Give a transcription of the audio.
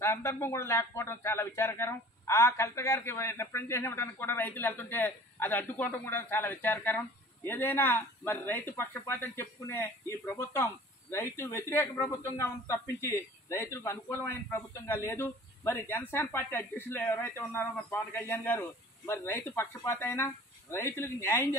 సందర్భం కూడా లేకపోవడం చాలా విచారకరం. ఆ కలెక్టర్ గారికి రిప్రజెంటేషన్ ఇవ్వడానికి కూడా రైతులు వెళ్తుంటే అది అడ్డుకోవడం కూడా చాలా విచారకరం. ఏదైనా మరి రైతు పక్షపాతం చెప్పుకునే ఈ ప్రభుత్వం రైతు వ్యతిరేక ప్రభుత్వంగా ఉంది తప్పించి రైతులకు అనుకూలమైన ప్రభుత్వంగా లేదు. మరి జనసేన పార్టీ అధ్యక్షులు ఎవరైతే ఉన్నారో మరి పవన్ కళ్యాణ్ గారు మరి రైతు పక్షపాత అయినా రైతులకు న్యాయం.